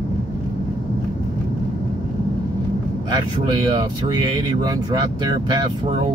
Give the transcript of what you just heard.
Actually, 380 runs right there past where old